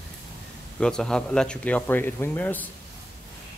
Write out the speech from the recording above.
We also have electrically operated wing mirrors.